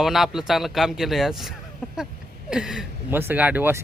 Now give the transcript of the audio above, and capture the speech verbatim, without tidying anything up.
भावानं आपलं चांगलं काम केलंय आज. मस्त गाडी वॉश.